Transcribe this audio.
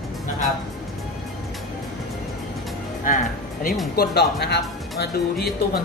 นะครับ อันนี้ผมกด drop นะครับ มาดูที่ตู้คอน